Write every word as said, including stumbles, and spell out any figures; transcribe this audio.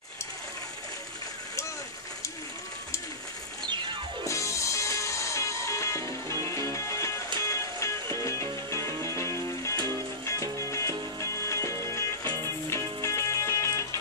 (no speech)